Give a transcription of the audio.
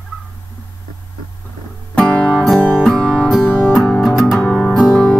(no speech)